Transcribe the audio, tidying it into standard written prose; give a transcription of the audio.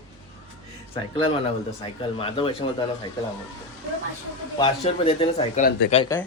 Cycle आण म्हणा बोलतो, सायकल माझं पैसे म्हणतो ना, सायकल आण बोलतो. 500 रुपये देते ना, सायकल आणते. काय काय?